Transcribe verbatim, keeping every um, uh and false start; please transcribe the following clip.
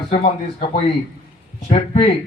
నరసింహం తీసుకుపోయి చెప్పి.